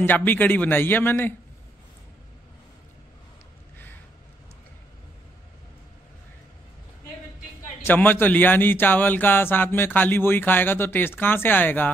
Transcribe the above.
पंजाबी कढ़ी बनाई है मैंने। चम्मच तो लिया नहीं चावल का, साथ में खाली वही खाएगा तो टेस्ट कहाँ से आएगा।